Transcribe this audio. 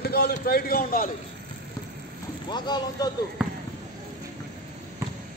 కాళ్ళు స్ట్రైట్గా ఉండాలి, మోకాలు ఉంచొద్దు.